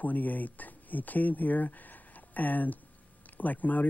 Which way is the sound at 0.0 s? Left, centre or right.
Left.